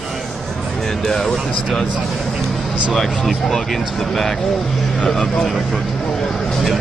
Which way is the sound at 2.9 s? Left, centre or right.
Centre.